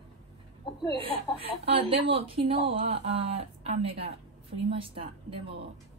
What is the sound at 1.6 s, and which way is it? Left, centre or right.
Speech, right.